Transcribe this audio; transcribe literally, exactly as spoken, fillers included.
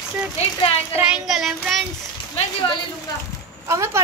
नहीं, triangle triangle है friends. मैं दिवाली लूंगा। और मैं।